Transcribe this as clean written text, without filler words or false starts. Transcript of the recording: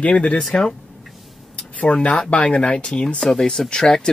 Gave me the discount for not buying the 19, so they subtracted